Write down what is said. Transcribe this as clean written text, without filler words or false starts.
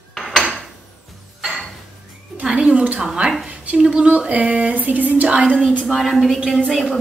Bir tane yumurtam var. Şimdi bunu 8. aydan itibaren bebeklerinize yapabilirsiniz.